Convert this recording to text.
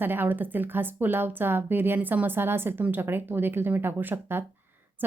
आवडत असतील, खास पुलावचा, बिर्याणीचा मसाला असेल तुमच्याकडे, तो देखील तुम्ही टाकू शकतात.